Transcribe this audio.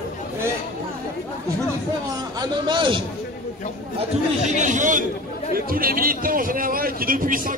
Et je voulais faire un hommage à tous les gilets jaunes et tous les militants en général qui depuis 5